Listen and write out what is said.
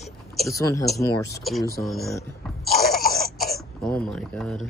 This one has more screws on it. Oh my god.